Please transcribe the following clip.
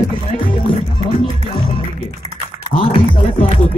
के जाएंगे, कम से कम हम लोग यहाँ पर रहेंगे। हार जीत अलग बात होती।